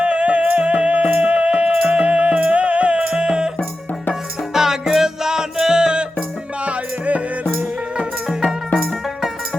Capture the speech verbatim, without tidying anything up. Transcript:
আগে জানে মায়ের।